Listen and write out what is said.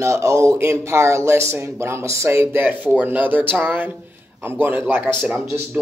Old empire lesson, but I'm gonna save that for another time. I'm gonna, like I said, I'm just doing.